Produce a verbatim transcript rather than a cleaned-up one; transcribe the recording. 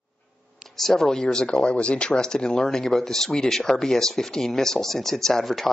Several years ago, I was interested in learning about the Swedish R B S fifteen missile since its advertised.